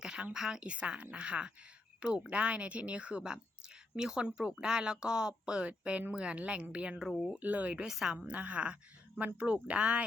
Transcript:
กระทั่งภาคอีสานนะคะ ปลูกได้ในที่นี้คือแบบ มีคนปลูกได้แล้วก็เปิดเป็นเหมือนแหล่งเรียนรู้เลยด้วยซ้ำนะคะ มันปลูกได้